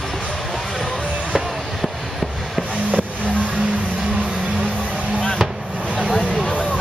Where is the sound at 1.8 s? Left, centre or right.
Centre.